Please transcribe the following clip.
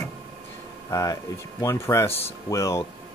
If one press will